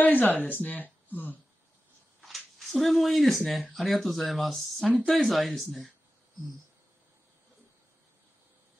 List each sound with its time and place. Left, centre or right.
0.0 s speech: left
2.2 s speech: centre